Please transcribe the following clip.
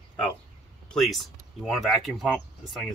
Oh, please, you want a vacuum pump? This thing is